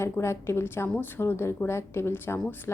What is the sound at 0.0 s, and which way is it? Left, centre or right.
A woman's voice, left.